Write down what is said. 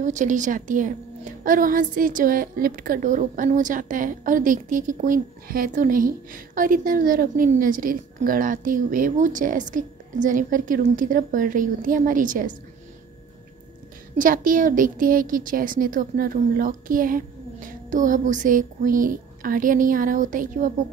वो चली जाती है और वहाँ से जो है लिफ्ट का डोर ओपन हो जाता है और देखती है कि कोई है तो नहीं, और इधर उधर अपनी नज़रें गड़ाते हुए वो जैस के जेनिफर के रूम की तरफ बढ़ रही होती है। हमारी जैस जाती है और देखती है कि जैस ने तो अपना रूम लॉक किया है, तो अब उसे कोई आइडिया नहीं आ रहा होता है कि वो अब वो।